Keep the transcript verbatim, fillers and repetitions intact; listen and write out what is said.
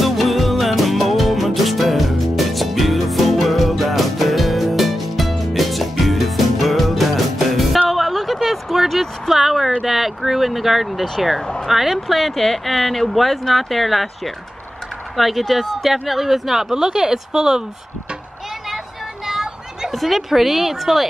The will and a moment to spare. It's a beautiful world out there. It's a beautiful world out there. So look at this gorgeous flower that grew in the garden this year. I didn't plant it and it was not there last year. Like it just definitely was not. But look at it, it's full of, isn't it pretty? It's full of